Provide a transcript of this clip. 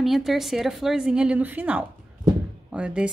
Minha terceira florzinha ali no final. Ó, eu